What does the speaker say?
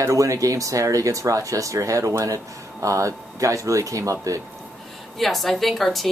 Had to win a game Saturday against Rochester, had to win it. Guys really came up big. Yes, I think our team.